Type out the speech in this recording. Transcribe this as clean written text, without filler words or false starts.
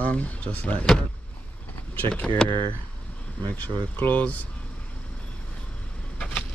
On just like that. Check here, make sure it close.